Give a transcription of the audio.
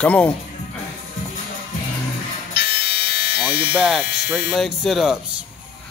Come on. On your back, straight leg sit-ups.